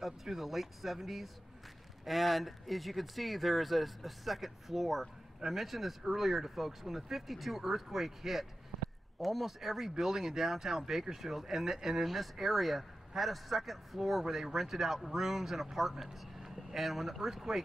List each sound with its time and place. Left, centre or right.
0.0 s speech: centre
11.5 s speech: centre
11.8 s speech: centre
12.1 s speech: centre